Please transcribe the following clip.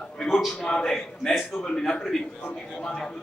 Privuči mlade, mesto mi napravi.